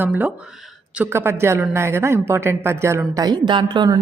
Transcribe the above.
చుక్క పద్యాలు ఉన్నాయి కదా, ఇంపార్టెంట్ పద్యాలు ఉంటాయి. దాంట్లో నుండి.